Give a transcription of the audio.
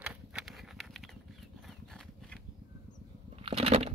(no speech)